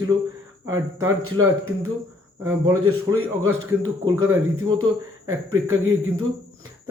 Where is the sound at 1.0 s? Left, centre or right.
Right.